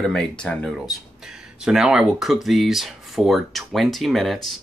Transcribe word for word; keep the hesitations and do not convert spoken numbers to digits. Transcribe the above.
Have made ten noodles. So now I will cook these for twenty minutes.